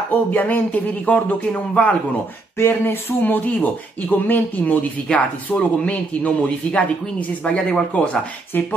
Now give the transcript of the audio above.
Ovviamente vi ricordo che non valgono per nessun motivo i commenti modificati, solo commenti non modificati, quindi se sbagliate qualcosa, se poi